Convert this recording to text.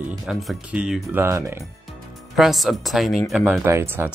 and for Q learning. Press Obtaining Immo Data.